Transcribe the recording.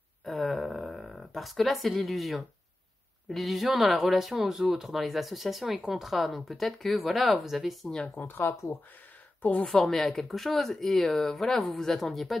Parce que là, c'est l'illusion. L'illusion dans la relation aux autres, dans les associations et contrats. Donc peut-être que, voilà, vous avez signé un contrat pour vous former à quelque chose et voilà, vous vous attendiez pas.